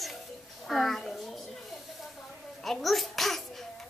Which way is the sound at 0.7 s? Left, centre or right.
Centre.